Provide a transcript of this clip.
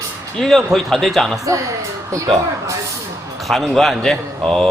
1년 거의 다 되지 않았어? 네, 그러니까. 1월 말쯤에 가는 거야, 이제?